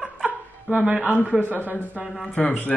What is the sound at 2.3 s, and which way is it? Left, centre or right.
Speech, left.